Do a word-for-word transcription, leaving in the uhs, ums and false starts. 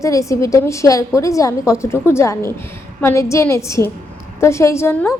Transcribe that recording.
রেসিপিটা আমি শেয়ার করি যে আমি কতটুকু জানি, মানে জেনেছি। তো সেই জন্য।